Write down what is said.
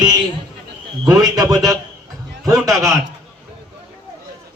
गोविंदा पथक फोंडाघाट.